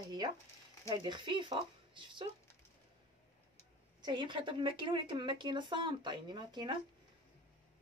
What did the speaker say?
هي هذه خفيفة، شفتوا حتى هي مخيطه بالماكينه، ولكن ماكينة صامته، يعني ماكينة.